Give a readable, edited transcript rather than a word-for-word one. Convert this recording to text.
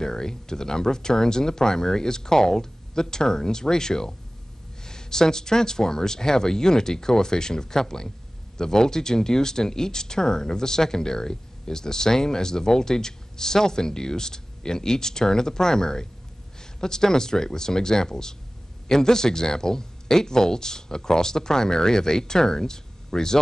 To the number of turns in the primary is called the turns ratio. Since transformers have a unity coefficient of coupling, the voltage induced in each turn of the secondary is the same as the voltage self-induced in each turn of the primary. Let's demonstrate with some examples. In this example, 8 volts across the primary of 8 turns results